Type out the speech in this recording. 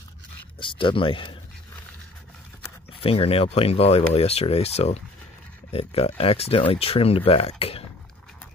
I stubbed my fingernail playing volleyball yesterday, so it got accidentally trimmed back.